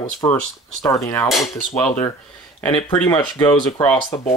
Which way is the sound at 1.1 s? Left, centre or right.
Centre.